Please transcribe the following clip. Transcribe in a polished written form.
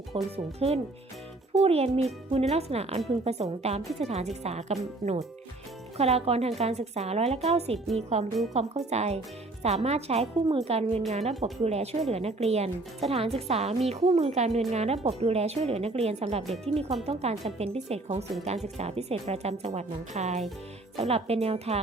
คคลสูงขึ้น ผู้เรียนมีคุณลักษณะอันพึงประสงค์ตามที่สถานศึกษากำหนด บุคลากรทางการศึกษา90%มีความรู้ความเข้าใจ สามารถใช้คู่มือการดำเนินงานระบบดูแลช่วยเหลือนักเรียน สถานศึกษามีคู่มือการดำเนินงานระบบดูแลช่วยเหลือนักเรียนสำหรับเด็กที่มีความต้องการจำเป็นพิเศษของศูนย์การศึกษาพิเศษประจำจังหวัดหนองคายสำหรับเป็นแนวทาง